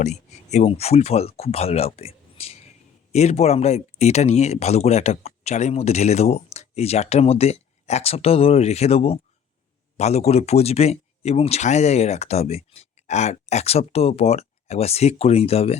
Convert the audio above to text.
এবং ফুল ফল খুব ভালো লাগবে। এরপর আমরা এটা নিয়ে ভালো করে একটা জারের মধ্যে ঢেলে দেবো। এই জারটার মধ্যে এক সপ্তাহ ধরে রেখে দেবো, ভালো করে পচবে এবং ছায়া জায়গায় রাখতে হবে। আর এক সপ্তাহ পর একবার সেক করে নিতে হবে।